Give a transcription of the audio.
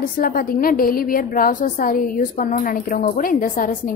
சாரீஸ்லாம் பார்த்தீங்கன்னா daily wear brasso saree use பண்ணணும்னு நினைக்கிறவங்க கூட இந்த சாரீஸ் நீங்கள்.